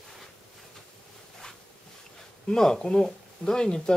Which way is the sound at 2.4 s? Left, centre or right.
Centre.